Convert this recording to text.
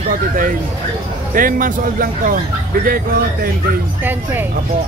Ito, Tita A. 10 months old lang to. Bigay ko 10K. 10K. Apo.